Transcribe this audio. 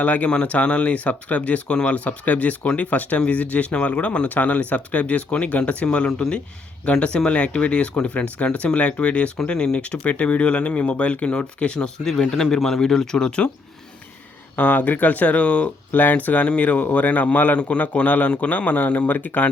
అలాగే మన ఛానల్ని సబ్స్క్రైబ్ చేసుకొని వాళ్ళు సబ్స్క్రైబ్ చేసుకోండి. First time visit చేసిన వాళ్ళు కూడా మన ఛానల్ని సబ్స్క్రైబ్ చేసుకొని గంట సింబల్ ఉంటుంది, గంట సింబల్ని యాక్టివేట్ చేసుకోండి ఫ్రెండ్స్. గంట సింబల్ యాక్టివేట్ చేసుకుంటే నేను నెక్స్ట్ పెట్టే వీడియోలన్నీ మీ మొబైల్కి నోటిఫికేషన్ వస్తుంది. వెంటనే మీరు మన వీడియోలు చూడొచ్చు. అగ్రికల్చర్ ల్యాండ్స్ కానీ మీరు ఎవరైనా అమ్మాలనుకున్నా కొనాలనుకున్నా మన నెంబర్కి.